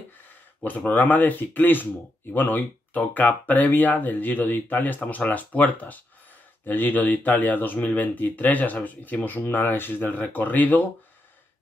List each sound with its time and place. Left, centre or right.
0.6 s speech: centre